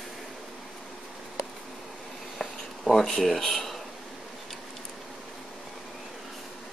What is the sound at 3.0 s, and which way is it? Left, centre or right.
Speech, centre.